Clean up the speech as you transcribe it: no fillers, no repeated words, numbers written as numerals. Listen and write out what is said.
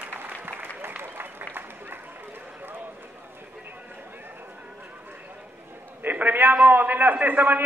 E premiamo nella stessa maniera.